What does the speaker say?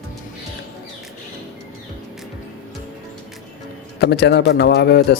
તમે ચેનલ પર નવા આવ્યા હોય તો.